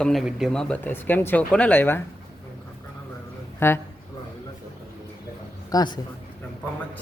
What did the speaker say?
તમને વિડીયોમાં બતાવીશ. કેમ છો? કોને લાવ્યા? હે, કાં છે?